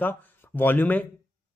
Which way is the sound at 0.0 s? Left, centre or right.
Left.